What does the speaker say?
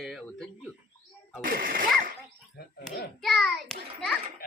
આવું થઈ ગયું. આવું.